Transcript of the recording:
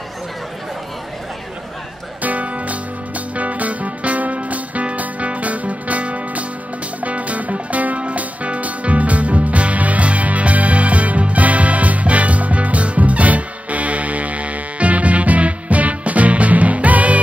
(no speech)